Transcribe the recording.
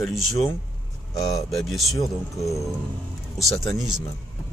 Allusion à, bien sûr, donc, au satanisme.